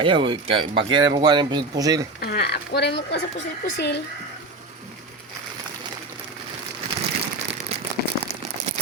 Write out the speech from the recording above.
Ayaw, bakit mo kuha ng pusil-pusil? Ah, ako rin mo ko sa pusil-pusil.